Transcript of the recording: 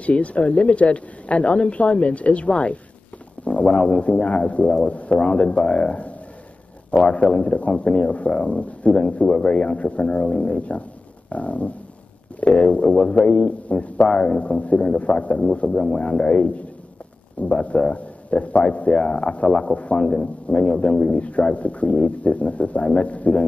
Are limited and unemployment is rife. When I was in senior high school, I was surrounded by, or I fell into the company of students who were very entrepreneurial in nature. It was very inspiring considering the fact that most of them were underaged. But despite their utter lack of funding, many of them really strive to create businesses. I met students.